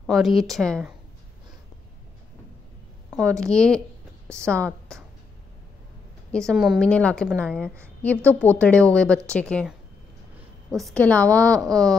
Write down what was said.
और ये 6 और ये 7। ये सब मम्मी ने लाके बनाए हैं। ये तो पोतड़े हो गए बच्चे के। उसके अलावा।